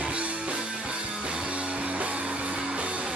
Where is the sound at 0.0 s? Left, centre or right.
Right.